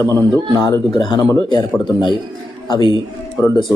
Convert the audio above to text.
మనందు 4 గ్రహణములు ఏర్పడుతున్నాయి. అవి 2.